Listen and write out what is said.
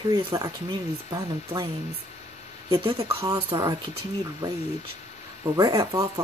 Let our communities burn in flames. Yet they're the cause for our continued rage. But we're at fault for